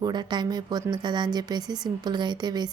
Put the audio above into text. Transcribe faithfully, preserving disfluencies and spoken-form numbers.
కూడా టైం అయిపోతుంది కదా అని చెప్పేసి సింపుల్గా అయితే వేసి.